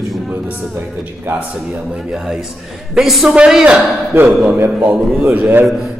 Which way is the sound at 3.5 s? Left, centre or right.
Centre.